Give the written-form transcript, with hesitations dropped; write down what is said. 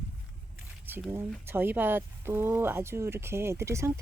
지금 저희 밭도 아주 이렇게 애들이 상태.